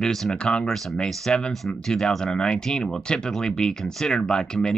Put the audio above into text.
Introduced into Congress on May 7th, 2019, it will typically be considered by committee.